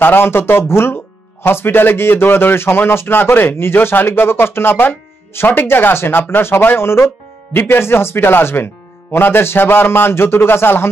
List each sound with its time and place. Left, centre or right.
0.0 s speech: left